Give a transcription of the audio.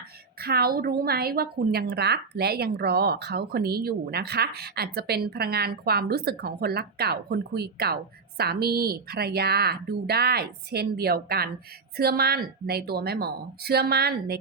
เขารู้ไหมว่าคุณยังรักและยังรอเขาคนนี้อยู่นะคะ อาจจะเป็นพลังงานความรู้สึกของคนรักเก่า คนคุยเก่า สามีภรรยาดูได้เช่นเดียวกัน เชื่อมั่นในตัวแม่หมอ เชื่อมั่นใน